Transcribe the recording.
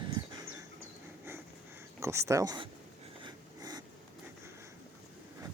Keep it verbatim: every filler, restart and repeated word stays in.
Костел.